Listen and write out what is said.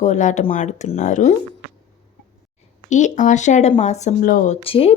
కోలాటం ఆడుతున్నారు. ఈ ఆషాఢ మాసంలో వచ్చే